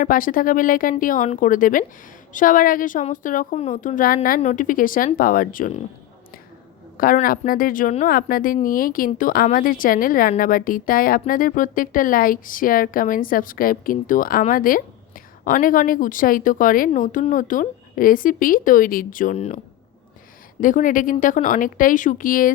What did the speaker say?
পাশে থাকা বেল আইকনটি অন করে দেবেন সবার আগে সমস্ত রকম নতুন রান্নার নোটিফিকেশান পাওয়ার জন্য। কারণ আপনাদের জন্য, আপনাদের নিয়েই কিন্তু আমাদের চ্যানেল রান্নাবাটি। তাই আপনাদের প্রত্যেকটা like, share, comment, subscribe কিন্তু আমাদের অনেক অনেক উৎসাহিত করে নতুন নতুন রেসিপি তৈরির জন্য। দেখুন, এটা কিন্তু এখন অনেকটাই শুকিয়ে।